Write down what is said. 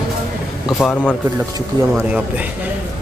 Ghaffar market लग चुकी है हमारे यहाँ पे।